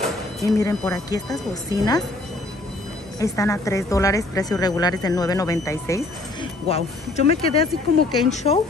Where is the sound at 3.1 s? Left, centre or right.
Centre.